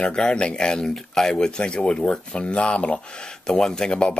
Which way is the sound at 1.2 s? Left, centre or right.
Centre.